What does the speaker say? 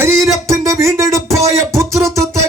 ശരീരത്തിന്റെ വീണ്ടെടുപ്പായ പുത്രത്വത്തെ.